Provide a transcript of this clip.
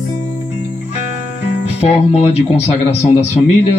Fórmula de consagração das famílias.